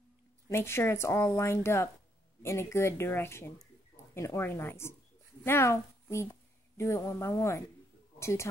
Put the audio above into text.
Make sure it's all lined up in a good direction and organized. Now we do it one by one. 2 times.